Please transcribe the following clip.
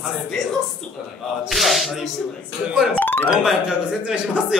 目指すとかない。あ、じゃあだいぶ。今回の企画説明しますよ。